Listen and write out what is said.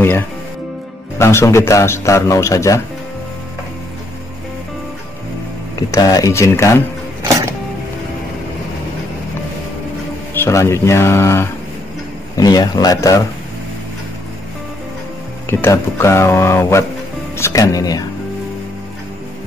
Ya. Langsung kita start now saja. Kita izinkan. Selanjutnya ini ya, later. Kita buka web scan ini ya.